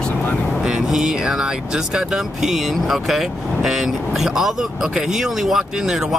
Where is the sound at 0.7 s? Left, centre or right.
Centre.